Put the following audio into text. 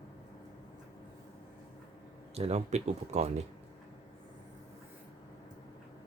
เดี๋ยวลองปิดอุปกรณ์ดิ